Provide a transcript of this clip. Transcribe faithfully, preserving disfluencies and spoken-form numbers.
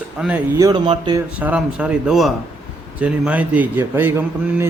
અને ઈયળ માટે સારામાં સારી દવા, જેની માહિતી જે કઈ કંપનીની.